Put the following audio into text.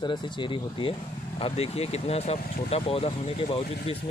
तरह से चेरी होती है। आप देखिए कितना सा छोटा पौधा होने के बावजूद भी इसमें।